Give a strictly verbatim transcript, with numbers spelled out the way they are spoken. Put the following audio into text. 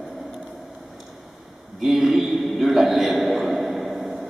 Guéri de la lèpre.